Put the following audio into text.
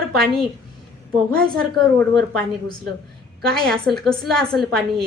पाणी पोहायसारखं रोडवर पाणी घुसलं. काय असेल, कसलं असेल पाणी हे?